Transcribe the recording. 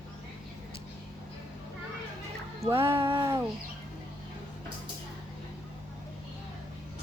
Wow.